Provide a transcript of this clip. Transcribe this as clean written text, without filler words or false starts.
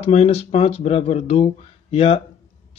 Minus 5 बराबर 2 या।